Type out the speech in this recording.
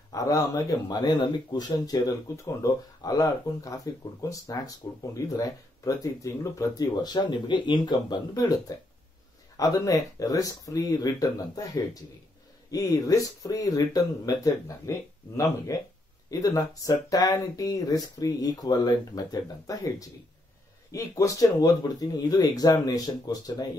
ಆರಾಮಾಗಿ ಮನೆಯಲ್ಲಿ ಕುಶನ್ ಚೇರಲ್ಲಿ ಕುತ್ಕೊಂಡು ಅಲಾಡ್ಕೊಂಡು ಕಾಫಿ ಕುಡ್ಕೊಂಡು ಸ್ನಾಕ್ಸ್ ಕುಡ್ಕೊಂಡು ಇದ್ರೆ ಪ್ರತಿ ತಿಂಗಳು ಪ್ರತಿ ವರ್ಷ ನಿಮಗೆ ಇನ್ಕಮ್ ಬಂದು ಬೀಳುತ್ತೆ. ಅದನ್ನೇ risk free return ಅಂತ ಹೇಳ್ತೀವಿ. ಈ risk free return ಮೆಥಡ್ನಲ್ಲಿ ನಮಗೆ ಇದನ್ನ certainty risk free equivalent method ಅಂತ ಹೇಳ್ತೀವಿ. ಈ ಕ್ವಶನ್ ಓದ್ಬಿಡ್ತೀನಿ, ಇದು ಎಕ್ಸಾಮಿನೇಷನ್ ಕ್ವಶನ್.